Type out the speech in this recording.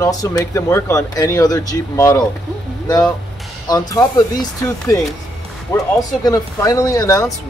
Also make them work on any other Jeep model. Now, on top of these two things, we're also going to finally announce